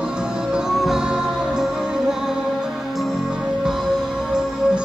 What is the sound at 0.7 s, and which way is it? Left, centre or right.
Music, centre.